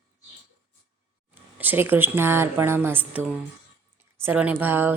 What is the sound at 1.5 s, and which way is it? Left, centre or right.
A woman's voice, centre.